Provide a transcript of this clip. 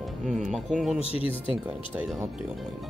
うん、まあ、今後のシリーズ展開に期待だなと思いま